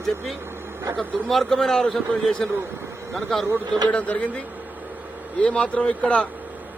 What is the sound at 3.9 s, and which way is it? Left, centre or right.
A man's voice, left.